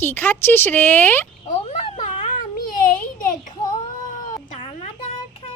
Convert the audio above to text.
কি খাচ্ছিস রে? ও মামা, আমি এই দেখো দানাদার।